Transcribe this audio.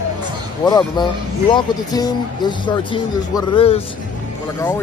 Whatever, man. You rock with the team. This is our team. This is what it is. But like I always